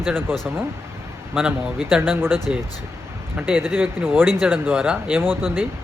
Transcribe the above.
కోసము మనము వితండం కూడా చేయొచ్చు. అంటే ఎదుటి వ్యక్తిని ఓడించడం ద్వారా ఏమవుతుంది?